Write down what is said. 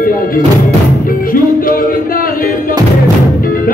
Juntou guitarra e pandeiro.